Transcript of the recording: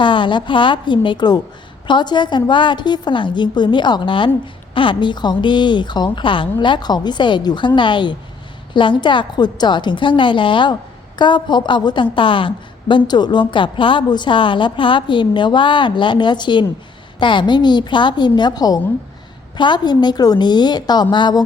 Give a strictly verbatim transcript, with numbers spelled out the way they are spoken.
และพระพิมพ์ในกรุ เพราะเชื่อกันว่าที่ฝรั่งยิงปืนไม่ออกนั้น อาจมีของดี ของขลังและของวิเศษอยู่ข้างใน หลังจากขุดเจาะถึงข้างในแล้ว ก็พบอาวุธต่างๆ บรรจุรวมกับพระบูชาและพระพิมพ์เนื้อว่านและเนื้อชิน แต่ไม่มีพระพิมพ์เนื้อผง พระพิมพ์ในกลุ่นี้ต่อมาวง